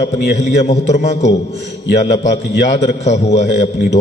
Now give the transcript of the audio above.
अपनी अहलिया मोहतरमा को या अल्लाह पाक याद रखा हुआ है अपनी।